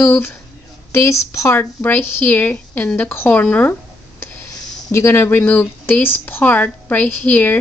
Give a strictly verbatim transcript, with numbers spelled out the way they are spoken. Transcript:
Move this part right here in the corner. You're gonna remove this part right here.